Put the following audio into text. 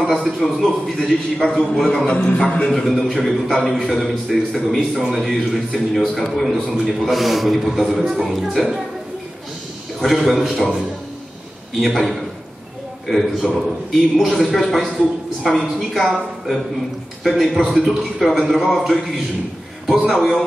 Fantastyczną. Znów widzę dzieci i bardzo ubolewam nad tym faktem, że będę musiał je brutalnie uświadomić z tego miejsca. Mam nadzieję, że rodzice mnie nie oskalpują, do sądu nie podadzą albo nie poddadzą ekskomunice. Chociaż byłem chrzczony i nie paliłem, tylko wodą. I muszę zaśpiewać Państwu z pamiętnika pewnej prostytutki, która wędrowała w Joy Division. Poznał ją